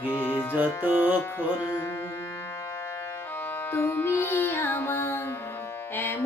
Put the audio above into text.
যতক্ষণ। তুমি আমার।